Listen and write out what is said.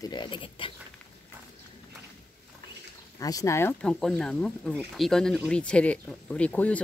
드려야 되겠다. 아시나요? 병꽃나무. 이거는 우리 고유종.